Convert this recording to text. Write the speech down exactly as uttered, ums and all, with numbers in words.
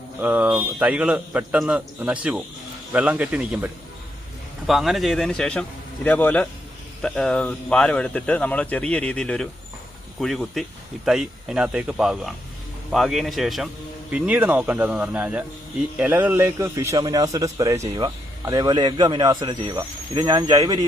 തൈകൾ പെട്ടെന്ന് നശിച്ചു പോകും, വെള്ളം കെട്ടി നിൽക്കുമ്പോൾ. അപ്പോൾ അങ്ങനെ ചെയ്തതിന് ശേഷം ഇതേപോലെ ത- ഏ, പാലമെടുത്തിട്ട് നമ്മൾ ചെറിയ രീതിയിലൊരു കുഴി കുത്തി ഈ തൈ അതിനകത്തേക്ക് പാകുകയാണ്. പാകിയതിന് ശേഷം പിന്നീട് നോക്കേണ്ടതെന്ന് പറഞ്ഞു കഴിഞ്ഞാൽ ഈ ഇലകളിലേക്ക് fish amino acid spray ചെയ്യുക, അതേപോലെ egg amino acid ചെയ്യുക. ഇത് ഞാൻ ജൈവ രീതി.